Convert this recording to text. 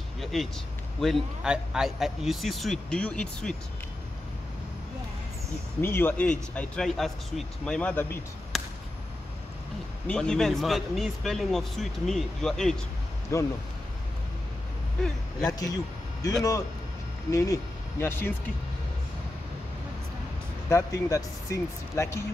Your age. When you see sweet, do you eat sweet? Yes. Me, your age, I try ask sweet. My mother beat. Me even Kwani mimi ni mother? Me spelling of sweet, me, your age, don't know. Lucky you. Do you know Nini? Nyashinski? What's that? That thing that sings, lucky you.